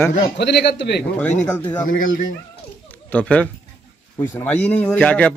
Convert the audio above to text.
खुद निकलते, खुद ही निकलते, निकलते। तो फिर कोई सुनवाई नहीं हो रही। क्या क्या?